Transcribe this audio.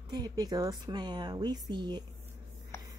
That big old smile. We see it.